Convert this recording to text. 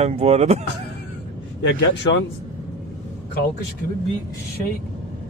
Bu arada. Ya gel, şu an kalkış gibi bir şey.